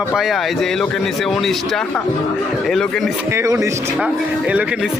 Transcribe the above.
পাইয়া এই যে এই লোকের নিচে 19টা, এই লোকের নিচে 19টা, এই লোকের নিচে।